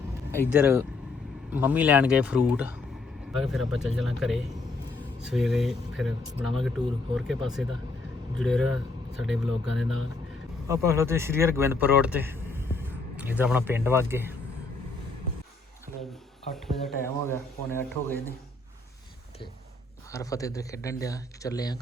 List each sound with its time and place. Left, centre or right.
0.5 s speech: centre
16.5 s speech: centre
20.1 s speech: centre